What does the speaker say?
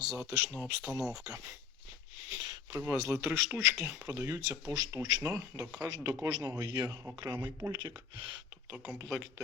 Затишна обстановка. Привезли три штучки, продаються поштучно. До кожного є окремий пультик, тобто комплект.